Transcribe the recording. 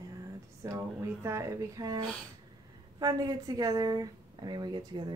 So we thought it'd be kind of fun to get together. I mean, we get together.